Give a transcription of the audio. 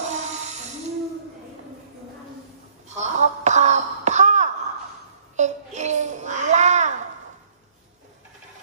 Pop, pop, pop. It is loud.